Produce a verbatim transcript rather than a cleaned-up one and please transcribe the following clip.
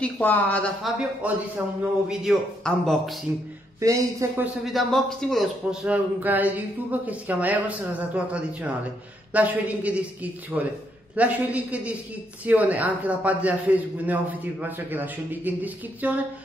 Qua da Fabio, oggi siamo un nuovo video unboxing. Prima di iniziare questo video unboxing volevo sponsorizzare un canale di YouTube che si chiama Eros Rasatura Tradizionale. Lascio il link in descrizione. Lascio il link in descrizione anche la pagina Facebook Neofiti, che lascio il link in descrizione.